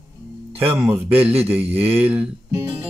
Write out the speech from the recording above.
Temmuz belli değil.